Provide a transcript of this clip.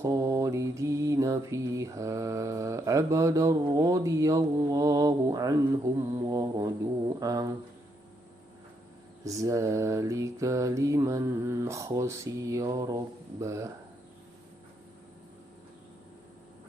خالدين فيها أبدا رضي الله عنهم ورضوا عنه. ذلك لمن خشي ربه.